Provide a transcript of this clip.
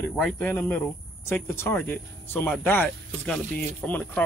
It right there in the middle, take the target. So my dot is gonna be, if I'm gonna cross.